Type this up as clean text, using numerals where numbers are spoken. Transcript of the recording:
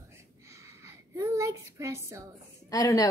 Who likes pretzels? I don't know.